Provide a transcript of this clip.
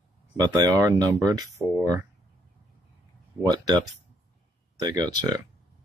But they are numbered for what depth they go to.